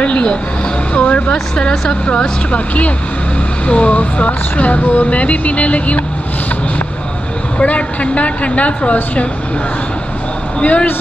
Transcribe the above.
लिया और बस ज़रा सा फ्रॉस्ट बाकी है, तो फ्रॉस्ट जो है वो मैं भी पीने लगी हूँ। बड़ा ठंडा ठंडा फ्रॉस्ट है व्यूअर्स।